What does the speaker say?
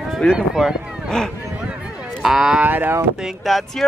What are you looking for? I don't think that's your